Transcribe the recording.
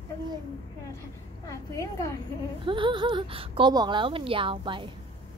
แป๊บนึงหาพื้นก่อน โกบอกแล้วมันยาวไป